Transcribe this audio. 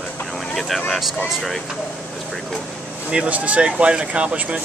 But, you know, when you get that last called strike, it was pretty cool. Needless to say, quite an accomplishment.